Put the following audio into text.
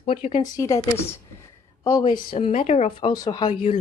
What you can see, that is always a matter of also how you